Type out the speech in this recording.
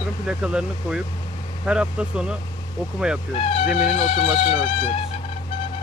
Plakalarını koyup her hafta sonu okuma yapıyoruz. Zeminin oturmasını ölçüyoruz.